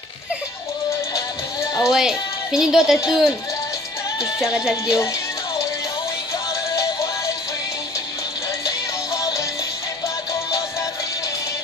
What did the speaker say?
Ah ouais, finis donc ta toune. Que je t'arrête la vidéo.